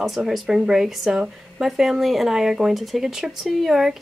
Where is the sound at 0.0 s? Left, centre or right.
Centre.